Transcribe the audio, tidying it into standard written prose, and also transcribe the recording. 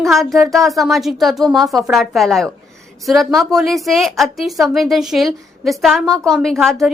હાથ ધરતા અસામાજિક તત્વોમાં ફફડાટ ફેલાયો. સુરતમાં પોલીસે અતિ સંવેદનશીલ વિસ્તારમાં કોમ્બિંગ હાથ ધર્યું.